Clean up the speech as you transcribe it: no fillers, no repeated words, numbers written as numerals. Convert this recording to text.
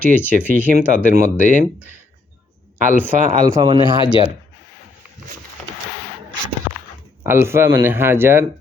পাঠিয়েছে, ফিহিম তাদের মধ্যে, আলফা, আলফা মানে হাজার, আলফা মানে হাজার।